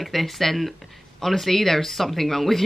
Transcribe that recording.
Like this, then honestly there is something wrong with you.